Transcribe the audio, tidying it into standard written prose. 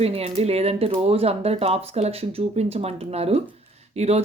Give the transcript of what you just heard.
అండి, లేదంటే రోజు అందరు టాప్స్ కలెక్షన్ చూపించమంటున్నారు. ఈరోజు.